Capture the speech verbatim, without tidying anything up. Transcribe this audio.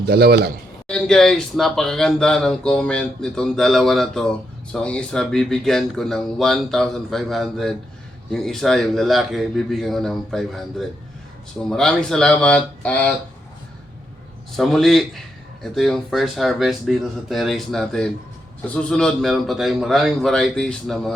Dalawa lang. And guys, napakaganda ng comment nitong dalawa na to. So ang isa, bibigyan ko ng one thousand five hundred. Yung isa, yung lalaki, bibigyan ko ng five hundred. So maraming salamat at sa muli, ito yung first harvest dito sa terrace natin. Sa susunod, meron pa tayong maraming varieties na mga